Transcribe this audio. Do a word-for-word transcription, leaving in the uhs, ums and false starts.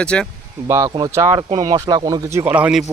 বা কোনো চার, কোনো মশলা, কোনো কিছুই করা হয়নি।